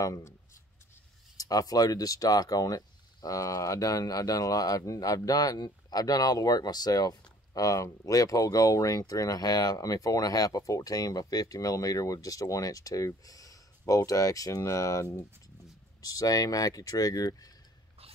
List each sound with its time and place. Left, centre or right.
1.3 s speech: left
16.0 s speech: left